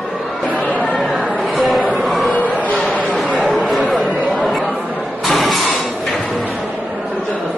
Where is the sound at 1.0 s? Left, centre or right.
Centre.